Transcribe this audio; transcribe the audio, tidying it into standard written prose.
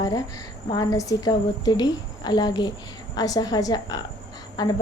మానసిక ఒత్తిడి అలాగే అసహజ.